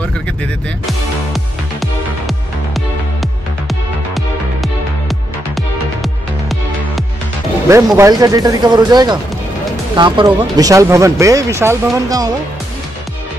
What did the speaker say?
करके दे देते हैं। भाई मोबाइल का डेटा रिकवर हो जाएगा? कहाँ पर होगा? विशाल भवन। भैया विशाल भवन कहाँ होगा?